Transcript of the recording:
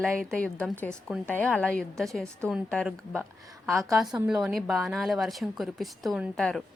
అయితే యుద్ధం చేసుకుంటాయో అలా యుద్ధం చేస్తూ ఉంటారు. ఆకాశంలోని బాణాల వర్షం కురిపిస్తూ ఉంటారు.